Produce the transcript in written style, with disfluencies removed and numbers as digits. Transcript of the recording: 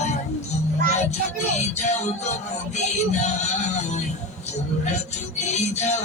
তোমরা যদি যাও গো মদিনায়, তোমরা যদি যাও।